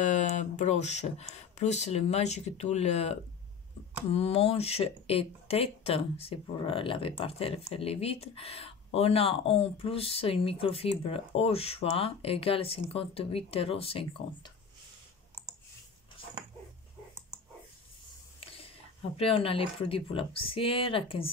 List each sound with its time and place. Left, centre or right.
0.0 s speech: left
19.1 s speech: left